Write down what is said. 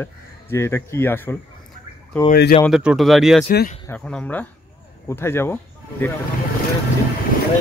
যে এটা কি আসল। তো এই যে আমাদের টোটো দাঁড়িয়ে আছে, এখন আমরা কোথায় যাব দেখতে যাচ্ছি।